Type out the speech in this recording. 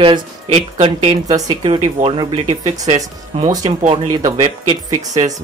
It contains the security vulnerability fixes, most importantly the WebKit fixes.